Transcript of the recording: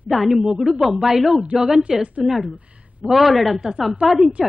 దాని మొగుడు బొంబాయిలో ఉద్యోగం చేస్తున్నాడు, బోలెడంత సంపాదించాడు.